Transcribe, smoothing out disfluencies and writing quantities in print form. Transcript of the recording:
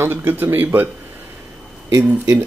Sounded good to me, but in